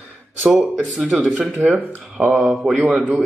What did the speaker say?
So it's a little different here. What you want to do